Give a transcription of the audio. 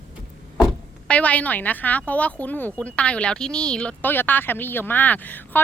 ไปไวหน่อยนะคะ เพราะว่าคุ้นหูคุ้นตาอยู่แล้วที่นี่รถโตโยต้าแคมรี่เยอะมากข้อ